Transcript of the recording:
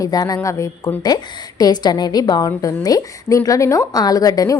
నిదానంగా వేపుకుంటే టేస్ట్ అనేది బాగుంటుంది. దీంట్లో నేను ఆలుగడ్డని